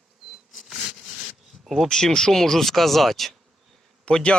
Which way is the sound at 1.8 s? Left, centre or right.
Centre.